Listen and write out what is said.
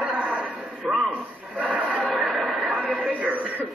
Wrong. How do you figure?